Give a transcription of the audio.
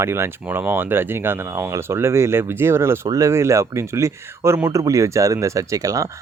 Audio launch மூலமாக வந்து ரஜினிகாந்த் அவங்கள சொல்லவே இல்லை, விஜய் அவர்களை சொல்லவே இல்லை அப்படின்னு சொல்லி ஒரு முற்றுப்புள்ளி வச்சார் இந்த சர்ச்சைக்கெல்லாம்.